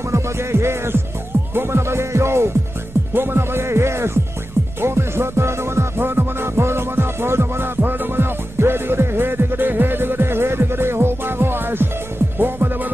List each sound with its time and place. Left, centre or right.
0.1 s music: right
3.1 s speech: right
4.8 s music: right